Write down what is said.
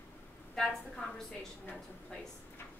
That's the conversation that took place.